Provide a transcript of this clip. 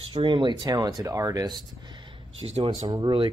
Extremely talented artist. She's doing some really